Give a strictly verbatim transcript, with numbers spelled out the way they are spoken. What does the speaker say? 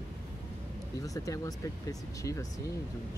E você tem algumas perspectivas, assim, de